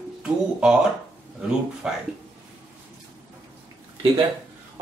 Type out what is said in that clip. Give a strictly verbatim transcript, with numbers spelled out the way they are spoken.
To और root five, ठीक है।